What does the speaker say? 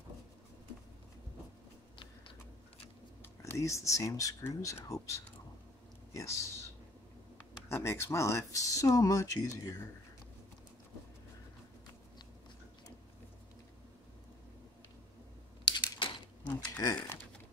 Are these the same screws? I hope so. Yes. That makes my life so much easier. Okay.